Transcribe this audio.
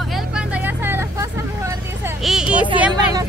Él cuando ya sabe las cosas mejor dice. Y siempre.